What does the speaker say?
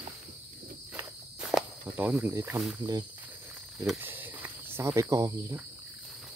Hồi tối mình đi thăm ban đêm được 6-7 con gì đó.